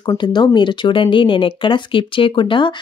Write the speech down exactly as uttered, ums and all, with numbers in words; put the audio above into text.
ఉంటుందో మీరు చూడండి. నేను ఎక్కడ స్కిప్ చేయకుండా.